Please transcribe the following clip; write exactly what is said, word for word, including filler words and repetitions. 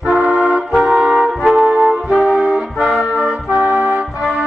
(no speech)